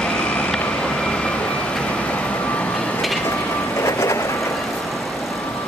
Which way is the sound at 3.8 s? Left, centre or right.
Left.